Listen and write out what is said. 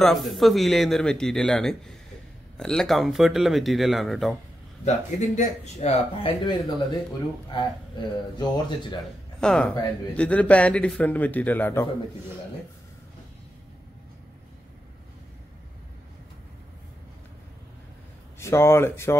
Rough feel ചെയ്യുന്ന ഒരു material ആണ്. നല്ല കംഫർട്ടുള്ള മെറ്റീരിയൽ ആണ് കേട്ടോ. ഇതിന്റെ പാന്റ് വരുന്നുള്ളത് ഒരു ജോർജറ്റിലാണ്. ഇതിന്റെ pant different material ആട്ടോ. മെറ്റീരിയൽ ആണ്. ഷോള്.